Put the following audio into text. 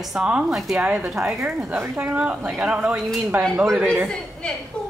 A song? Like the Eye of the Tiger? Is that what you're talking about? Like, I don't know what you mean by a motivator. Who